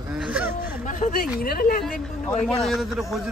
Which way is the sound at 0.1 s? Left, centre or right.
Centre.